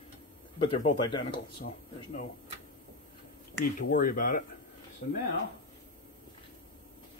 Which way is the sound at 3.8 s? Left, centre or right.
Left.